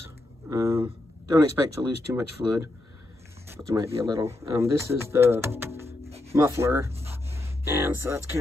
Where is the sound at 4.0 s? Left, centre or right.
Centre.